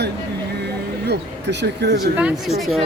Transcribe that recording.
Yok, teşekkür ederim. Teşekkür ederim. Çok sağ olun.